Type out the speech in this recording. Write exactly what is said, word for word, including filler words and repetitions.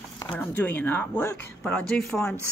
when I'm doing an artwork, but I do find